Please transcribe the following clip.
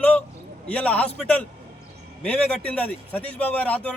ఇవాళ హాస్పిటల్ మేమే కట్టింది. అది సతీష్ బాబు గారి ఆధ్వర్యంలో.